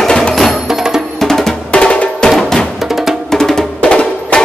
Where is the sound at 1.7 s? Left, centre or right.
Left.